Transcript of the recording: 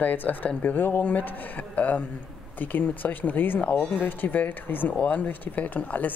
Da jetzt öfter in Berührung mit. Die gehen mit solchen Riesenaugen durch die Welt, Riesenohren durch die Welt und alles.